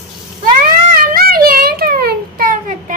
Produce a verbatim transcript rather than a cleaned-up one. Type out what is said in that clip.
వా, అమ్మ, ఏంటి అంత పెద్ద?